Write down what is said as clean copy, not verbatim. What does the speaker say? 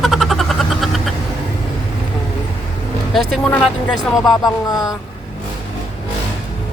Testing muna natin guys na mababang.